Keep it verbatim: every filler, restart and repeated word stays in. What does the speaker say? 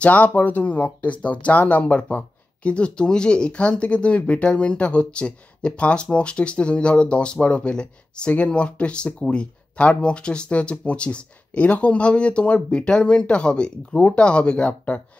যা পারো তুমি মক টেস্ট দাও, যা নাম্বার পাও, কিন্তু তুমি যে এখান থেকে তুমি বেটারমেন্টটা হচ্ছে, যে ফার্স্ট মক টেস্টে তুমি ধরো দশ বারো পেলে, সেকেন্ড মক টেস্টে কুড়ি, থার্ড মক টেস্টে হচ্ছে পঁচিশ, এরকমভাবে যে তোমার বেটারমেন্টটা হবে, গ্রোটা হবে গ্রাফটা।